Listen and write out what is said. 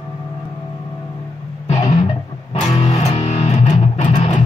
(no speech)